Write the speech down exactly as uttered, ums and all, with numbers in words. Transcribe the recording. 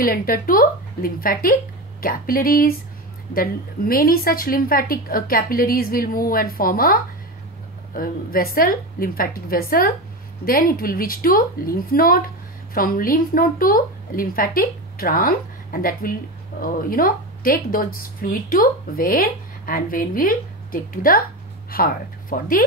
Enter to lymphatic capillaries. Then many such lymphatic uh, capillaries will move and form a uh, vessel, lymphatic vessel. Then it will reach to lymph node, from lymph node to lymphatic trunk, and that will uh, you know take those fluid to vein, and vein will take to the heart for the